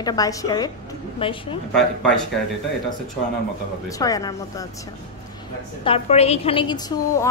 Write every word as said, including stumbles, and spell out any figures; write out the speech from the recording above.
এটা বাইশ ক্যারেট, বাইশ বাইশ ক্যারেট এটা, এটা আছে ছয় আনার মতো হবে, ছয় আনার মতো। আচ্ছা, তারপরে এইখানে কিছু।